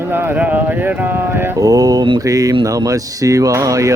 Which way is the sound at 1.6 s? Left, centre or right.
Right.